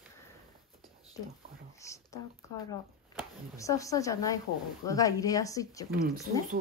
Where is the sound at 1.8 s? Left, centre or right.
Centre.